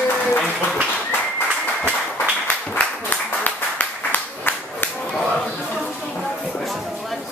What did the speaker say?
Ein Krüppel.